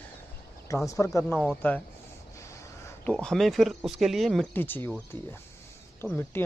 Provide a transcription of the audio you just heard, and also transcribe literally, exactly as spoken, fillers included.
Transfer करना होता है तो हमें फिर उसके लिए मिट्टी चाहिए होती है। तो मिट्टी।